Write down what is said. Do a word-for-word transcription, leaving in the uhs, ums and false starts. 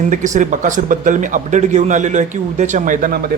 हिंदकेसरी बकासूरबद्दल मी update घेऊन आलेलो आहे की उद्याच्या मैदानामध्ये.